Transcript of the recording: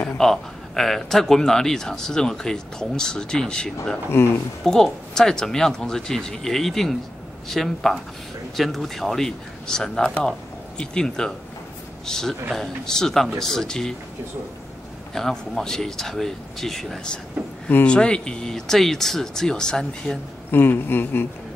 哦，在国民党的立场是认为可以同时进行的。不过再怎么样同时进行，也一定先把监督条例审查到一定的适当的时机，两岸服贸协议才会继续来审。所以以这一次只有3天。